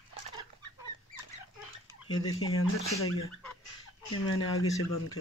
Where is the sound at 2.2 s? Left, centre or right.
Left.